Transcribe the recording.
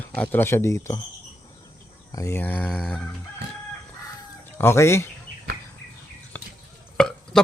Atras siya dito. Ayan. Okay.